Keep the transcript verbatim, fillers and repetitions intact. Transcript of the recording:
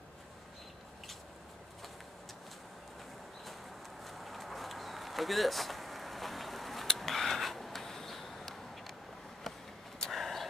Look at this.